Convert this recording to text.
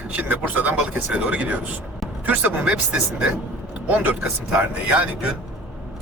Şimdi Bursa'dan Balıkesir'e doğru gidiyoruz. TÜRSAB'ın web sitesinde 14 Kasım tarihinde, yani dün.